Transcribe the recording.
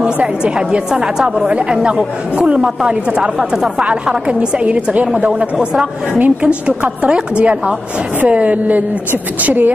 النساء الاتحادية تنعتبروا على انه كل المطالب تترفع الحركة النسائية لتغيير مدونة الأسرة ما يمكنش تلقى الطريق ديالها في التشريع.